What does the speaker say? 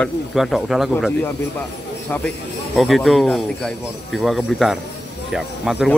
Dua tok udah laku berarti. Diambil Pak Sapi. Oh gitu. 3 ekor. Dibawa ke Blitar. Siap. Matur.